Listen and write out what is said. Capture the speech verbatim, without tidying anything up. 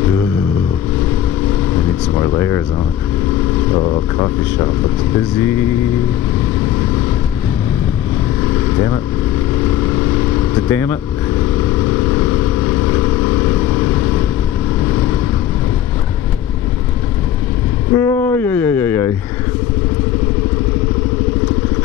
Ooh, I need some more layers on. Oh, coffee shop looks busy. Damn it. Damn it. Oh, yeah, yeah, yeah, yeah.